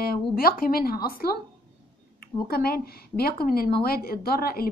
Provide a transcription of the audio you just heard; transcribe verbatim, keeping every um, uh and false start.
وبيقي منها أصلا، وكمان بيقي من المواد الضارة اللي.